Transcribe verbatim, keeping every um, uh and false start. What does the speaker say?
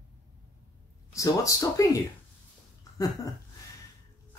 So what's stopping you?